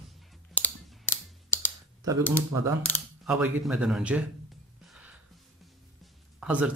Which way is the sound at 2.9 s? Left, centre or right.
Centre.